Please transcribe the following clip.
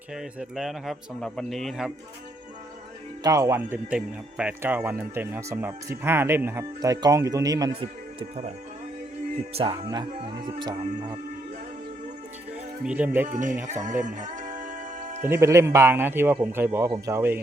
เคเสร็จแล้วนะครับสำหรับวันนี้นะครับ 9 วันเต็มๆนะครับ8-9 วันเต็มๆนะครับสำหรับ 15 เล่มนะครับ แต่กองอยู่ตรงนี้มัน10 10เท่าไหร่13นะอันนี้13นะครับ มีเล่มเล็กอยู่นี่นะครับ2เล่มนะครับ ตัวนี้เป็นเล่มบางนะที่ว่าผมเคยบอกว่าผมจะเอาเอง